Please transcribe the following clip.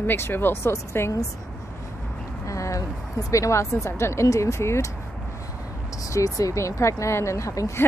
A mixture of all sorts of things. It's been a while since I've done Indian food, just due to being pregnant and having